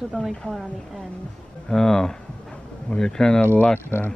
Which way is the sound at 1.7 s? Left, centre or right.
Centre.